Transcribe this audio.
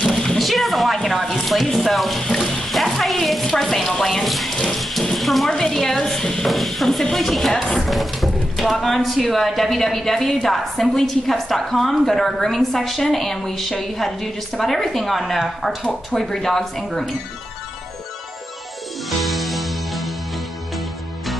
And she doesn't like it, obviously, so that's how you express anal glands. For more videos from Simply Teacups, log on to www.simplyteacups.com, go to our grooming section, and we show you how to do just about everything on our toy breed dogs and grooming.